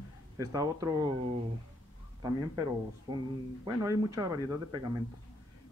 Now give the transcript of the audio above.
Está otro también, pero son, bueno, hay mucha variedad de pegamentos.